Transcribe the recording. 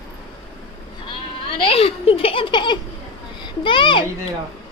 अरे दे दे दे। नहीं दे रहा।